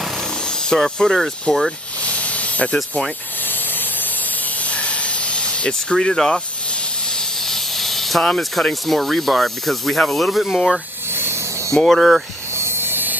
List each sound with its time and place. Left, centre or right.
0.5 s speech: centre
2.0 s hiss: left
3.4 s spray: left
4.6 s hiss: left
7.1 s snake: centre
8.4 s speech: centre
11.1 s a sound: right
11.7 s speech: centre
12.5 s a sound: right